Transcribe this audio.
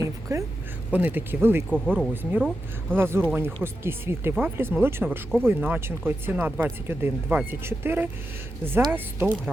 Вони такі великого розміру, глазуровані хрусткі світлі вафлі з молочно-вершковою начинкою. Ціна 21,24 за 100 грам.